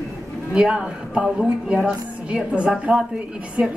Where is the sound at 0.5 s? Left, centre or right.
Centre.